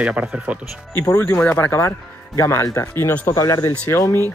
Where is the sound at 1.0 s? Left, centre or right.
Left.